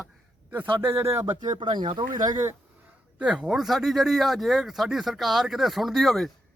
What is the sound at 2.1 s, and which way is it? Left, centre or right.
Speech, right.